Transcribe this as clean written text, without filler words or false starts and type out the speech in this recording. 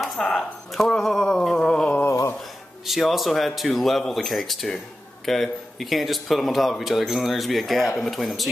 On top. Hold on. She also had to level the cakes too. Okay? You can't just put them on top of each other because then there's going to be a gap in between them. So